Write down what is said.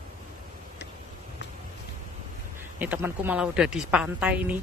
Ini temanku malah udah di pantai ini.